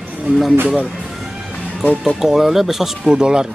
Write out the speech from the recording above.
6 dolar. Kalau toko oleh-oleh besok 10 dolar.